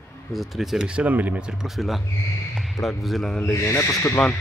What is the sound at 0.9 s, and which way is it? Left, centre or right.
Speech, right.